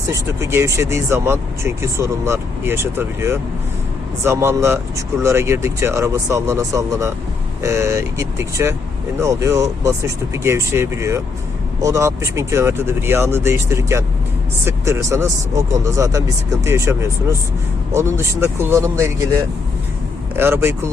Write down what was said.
Basınç tüpü gevşediği zaman çünkü sorunlar yaşatabiliyor. Zamanla çukurlara girdikçe, araba sallana sallana gittikçe ne oluyor? O basınç tüpü gevşeyebiliyor. Onu 60 bin kilometrede bir yağını değiştirirken sıktırırsanız o konuda zaten bir sıkıntı yaşamıyorsunuz. Onun dışında kullanımla ilgili arabayı